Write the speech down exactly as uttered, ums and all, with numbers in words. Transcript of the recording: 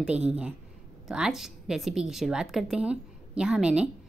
ही हैं। तो आज रेसिपी की शुरुआत करते हैं। यहाँ मैंने।